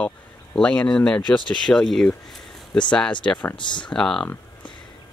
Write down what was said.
Laying in there just to show you the size difference.